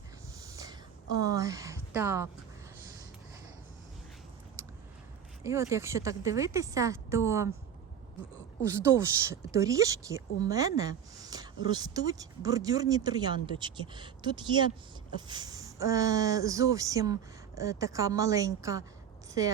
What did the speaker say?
Ой, так. І от якщо так дивитися, то уздовж доріжки у мене ростуть бордюрні трояндочки. Тут є зовсім така маленька, це